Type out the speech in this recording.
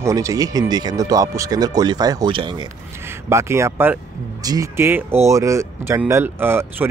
होने चाहिए हिंदी के अंदर, तो आप उसके अंदर क्वालिफाई हो जाएंगे। बाकी यहाँ पर जीके और